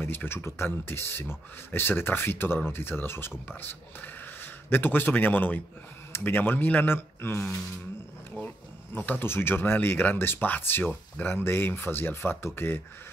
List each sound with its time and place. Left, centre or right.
0.0 s speech: left
8.9 s speech: left